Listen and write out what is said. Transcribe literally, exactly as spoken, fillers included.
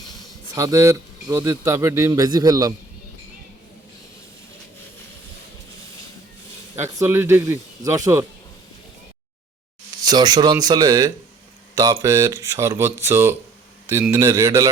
ছাদের রোদের তাপে ডিম ভেজে ফেললাম। একচল্লিশ ডিগ্রি যশোর। যশোর অঞ্চলে তাপের সর্বোচ্চ তিন দিনের রেড অ্যালার্ট।